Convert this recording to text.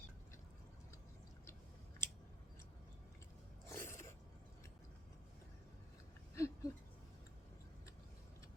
(no speech)